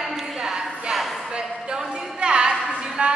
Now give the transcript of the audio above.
Do that, yes, but don't do that because you're not.